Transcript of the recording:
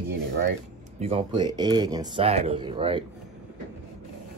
In it, right? You're gonna put egg inside of it, right?